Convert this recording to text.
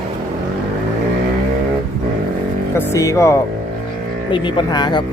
คัสซีก็ ไม่มีปัญหาครับ